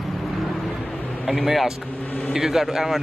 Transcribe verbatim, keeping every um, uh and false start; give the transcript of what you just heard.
And you may ask, if you got to